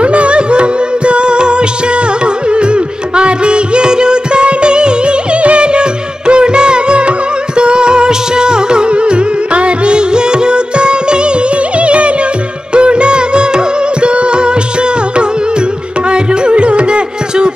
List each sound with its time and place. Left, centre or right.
0.0 s music: right